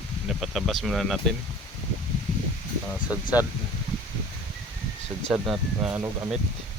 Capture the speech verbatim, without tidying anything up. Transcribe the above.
Napatabas muna natin. Uh, sadsad. Sadsad na, na ano gamit.